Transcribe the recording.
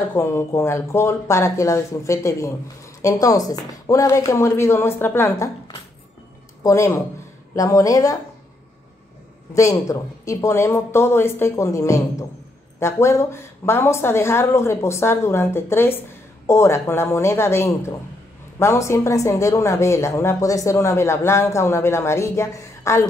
Con alcohol para que la desinfecte bien. Entonces, una vez que hemos hervido nuestra planta, ponemos la moneda dentro y ponemos todo este condimento, ¿de acuerdo? Vamos a dejarlo reposar durante 3 horas con la moneda dentro. Vamos siempre a encender una vela, puede ser una vela blanca, una vela amarilla, algo.